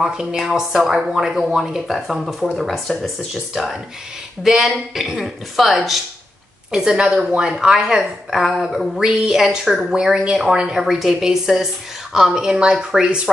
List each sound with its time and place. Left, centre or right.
0.0 s a woman's voice: centre
3.5 s a woman's voice: centre